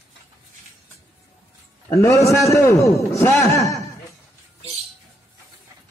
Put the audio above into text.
01 sah.